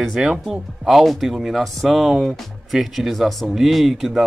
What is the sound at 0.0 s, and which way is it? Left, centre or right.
Speech, centre.